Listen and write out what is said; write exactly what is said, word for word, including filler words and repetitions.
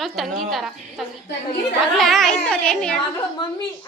ತಂಗಿ ತರ, ತಂಗಿ. ಮಗ್ಳ ಆಯ್ತು, ಅದೇನು ಹೇಳು. ಮಮ್ಮಿ.